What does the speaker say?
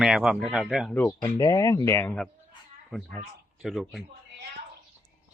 แม่พร้อมนะครับเด้อลูกคนแดงแดงครับ คุณครับเจ้าลูกคน